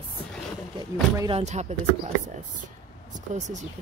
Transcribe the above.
I'll get you right on top of this process, as close as you can.